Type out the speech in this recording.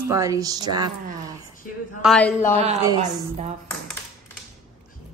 Body strap. I love this. I love it.